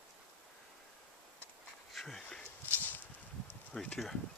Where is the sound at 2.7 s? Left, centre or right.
Left.